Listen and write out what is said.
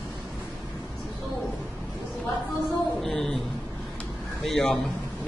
สู้ๆสุวัสดิ์สู้ ไม่ยอม